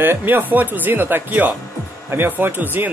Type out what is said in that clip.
Minha fonte usina tá aqui, ó. A minha fonte usina.